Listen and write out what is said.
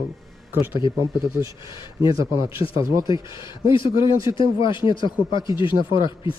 Koszt takiej pompy to coś nieco ponad 300 zł. No i sugerując się tym właśnie, co chłopaki gdzieś na forach pisali,